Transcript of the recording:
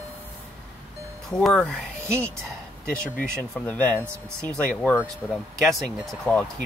Poor heat distribution from the vents. It seems like it works, but I'm guessing it's a clogged heater.